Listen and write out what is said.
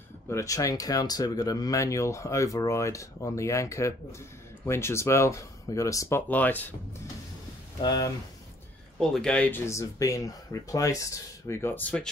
We've got a chain counter, we've got a manual override on the anchor winch as well. We've got a spotlight. All the gauges have been replaced. We've got switch